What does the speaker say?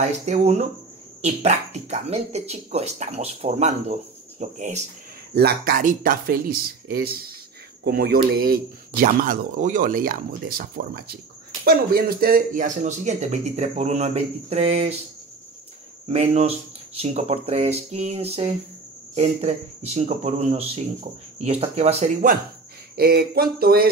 Este 1 y prácticamente, chicos, estamos formando lo que es la carita feliz. Es como yo le he llamado, o yo le llamo de esa forma, chicos. Bueno, vienen ustedes y hacen lo siguiente. 23 por 1 es 23, menos 5 por 3, 15, entre, y 5 por 1, 5. Y esta que va a ser igual. ¿Cuánto es?